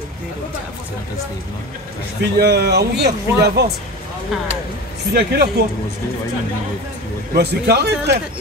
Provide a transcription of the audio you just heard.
Je finis à 11h, je finis à 20. Tu finis à quelle heure, toi? Bah c'est carré, frère.